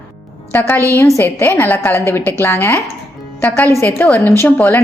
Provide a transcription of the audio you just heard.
தக்காளியையும் சேர்த்து நல்லா கலந்து விட்டுக்கலாங்க. தக்காளி சேர்த்து ஒரு நிமிஷம் போல்.